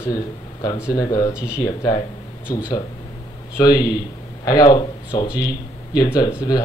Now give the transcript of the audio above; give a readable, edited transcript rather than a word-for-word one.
是可能是那个机器人在注册，所以还要手机验证，是不是？